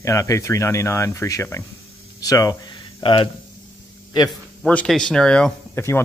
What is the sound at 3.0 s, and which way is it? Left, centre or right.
Speech, left.